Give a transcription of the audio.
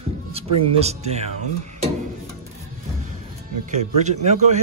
Let's bring this down. Okay, Bridget, now go ahead.